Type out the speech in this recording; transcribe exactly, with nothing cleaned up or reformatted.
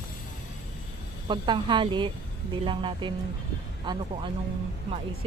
Pagtanghali, hindi lang natin ano kung anong maisip.